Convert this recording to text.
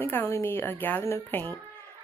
I think I only need a gallon of paint.